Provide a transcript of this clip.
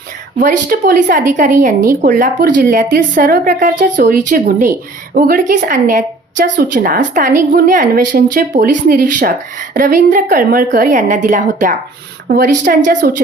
वरिष्ठ पोलीस अधिकारी यांनी कोल्हापूर जिल्ह्यातील सर्व प्रकारच्या चोरीचे गुन्हे उघडकीस आणण्याच्या सूचना स्थानिक गुन्हे अन्वेषणचे पोलीस निरीक्षक रवींद्र कळमळकर यांना दिल्या होत्या. वरिष्ठांच्या सूचना.